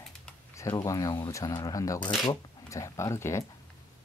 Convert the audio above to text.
세로 방향으로 전환을 한다고 해도 굉장히 빠르게.